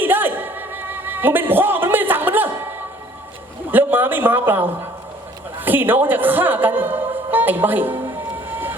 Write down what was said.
ได้ มึงเป็นพ่อมันไม่สั่งมันเหรอ แล้วมาไม่มาเปล่า พี่น้องจะฆ่ากัน ไอ้ใบ